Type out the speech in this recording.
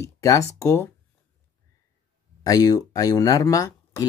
Casco. Hay un arma. Y